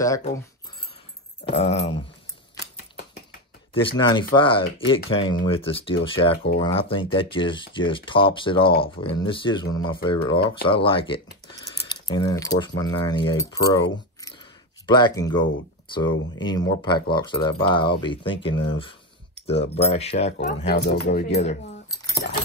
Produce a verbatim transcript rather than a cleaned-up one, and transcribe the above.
Shackle. Um, this ninety-five, it came with the steel shackle, and I think that just, just tops it off. And this is one of my favorite locks. I like it. And then, of course, my ninety-eight Pro, black and gold. So any more pack locks that I buy, I'll be thinking of the brass shackle and how they'll go together.